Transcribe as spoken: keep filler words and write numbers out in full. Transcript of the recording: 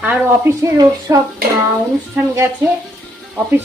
আর অফিসের ওর সব অনুষ্ঠান গেছে অফিস।